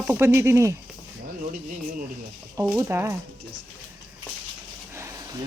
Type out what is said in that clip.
ಬಂದಿದ್ದೀನಿ. ನಾನು ನೋಡಿದ್ದೀನಿ, ನೀವು ನೋಡಿಲ್ಲ. ಹೌದಾ?